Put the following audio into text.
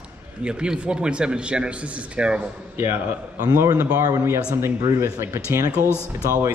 Yeah, even 4.7 is generous. This is terrible. Yeah, I'm lowering the bar when we have something brewed with like botanicals. It's always